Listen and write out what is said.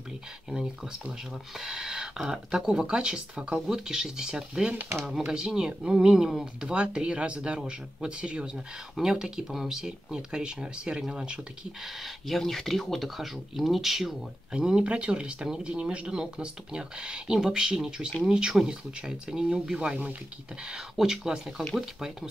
Рублей. Я на них глаз положила. Такого качества колготки 60 ден в магазине, ну, минимум в 2-3 раза дороже. Вот серьезно. У меня вот такие, по-моему, нет, коричневые, серый меланж, вот такие. Я в них 3 года хожу, им ничего. Они не протерлись там нигде, ни между ног, на ступнях. Им вообще ничего, с ними ничего не случается. Они неубиваемые какие-то. Очень классные колготки, поэтому